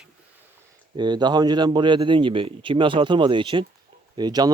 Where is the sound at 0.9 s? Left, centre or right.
Centre.